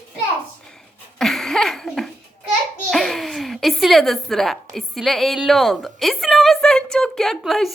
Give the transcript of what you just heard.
5. 41. Esila'da sıra. Esila 50 oldu. Esila ama sen çok yaklaştın.